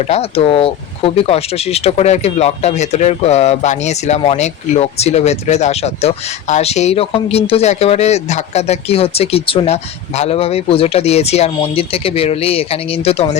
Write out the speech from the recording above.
তো খুবই কষ্টসিষ্ট করে আর কি ব্লগটা ভেতরের বানিয়েছিলাম, অনেক লোক ছিল ভেতরে তা সত্ত্বেও। আর সেই রকম কিন্তু যে একেবারে ধাক্কাধাক্কি হচ্ছে কিচ্ছু না, ভালোভাবেই পুজোটা দিয়েছি। আর মন্দির থেকে বেরোলেই এখানে কিন্তু তোমাদের।